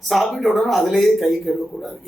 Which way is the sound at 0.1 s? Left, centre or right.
Centre.